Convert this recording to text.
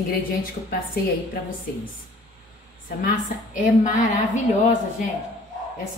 Ingredientes que eu passei aí pra vocês. Essa massa é maravilhosa, gente. Essa